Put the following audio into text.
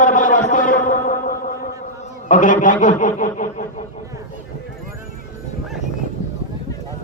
వస్తారు. Okay, thank you.